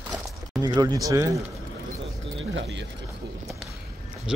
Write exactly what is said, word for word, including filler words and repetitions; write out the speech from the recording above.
Dziennik rolniczy. To, to nie grali jeszcze, kurwa.